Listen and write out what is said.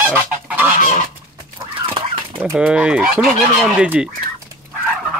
어허이, 글로 걸어가면 되지.